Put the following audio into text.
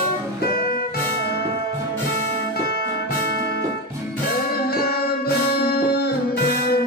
(no speech)